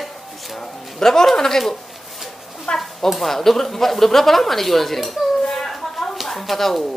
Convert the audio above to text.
Bisa. Berapa orang anaknya, Bu? 4. Oh, 4. Udah berapa lama nih jualan sini, Bu? Udah 4 tahun, Pak. 4 tahun.